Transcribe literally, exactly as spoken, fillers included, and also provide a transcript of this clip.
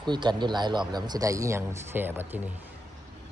คุยกันอยู่หลายรอบแล้วมันสิได้อีหยังแท้บัดทีนี้